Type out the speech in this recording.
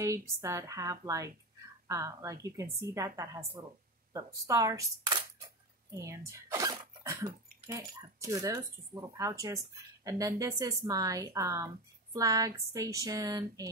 Shapes that have like you can see that has little stars. And okay, I have two of those, just little pouches. And then this is my flag station.